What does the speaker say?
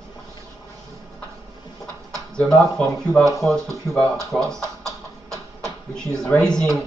The map from Q bar cross to Q bar cross, which is raising